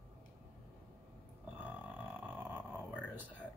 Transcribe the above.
Where is that?